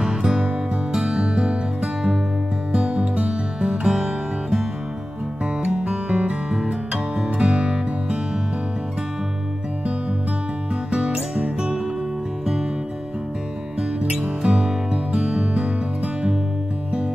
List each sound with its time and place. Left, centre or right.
0.0 s music: centre
2.7 s music: right
5.6 s music: right
10.9 s music: right
14.2 s music: right
15.6 s music: right